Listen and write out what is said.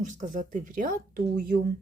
Можу сказати, врятую.